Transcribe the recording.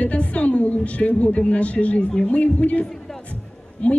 Это самые лучшие годы в нашей жизни. Мы их будем всегда. Мы